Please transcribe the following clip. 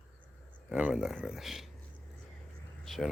Evet arkadaş. Şöyle.